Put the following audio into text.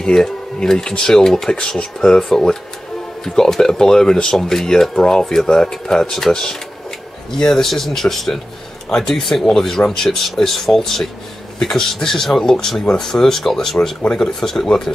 Here, you know, you can see all the pixels perfectly. You've got a bit of blurriness on the Bravia there compared to this. Yeah, this is interesting. I do think one of his RAM chips is faulty, because this is how it looked to me when I first got this, whereas when I first got it working,